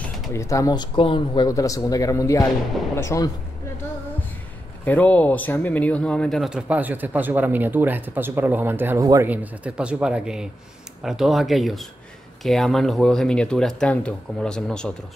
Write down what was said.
Hoy estamos con juegos de la Segunda Guerra Mundial. Hola, Sean. Hola a todos. Pero sean bienvenidos nuevamente a nuestro espacio, este espacio para miniaturas, este espacio para los amantes de los wargames, este espacio para todos aquellos que aman los juegos de miniaturas tanto como lo hacemos nosotros.